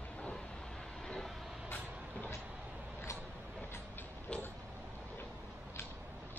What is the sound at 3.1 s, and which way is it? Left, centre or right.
Vehicle, left.